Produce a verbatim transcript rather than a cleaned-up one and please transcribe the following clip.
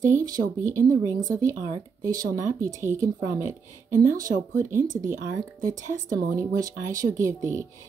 Staves shall be in the rings of the ark, they shall not be taken from it. And thou shalt put into the ark the testimony which I shall give thee.